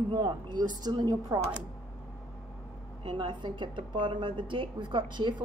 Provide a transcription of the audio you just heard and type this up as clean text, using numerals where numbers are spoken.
Want. You're still in your prime. And I think at the bottom of the deck, we've got cheerful.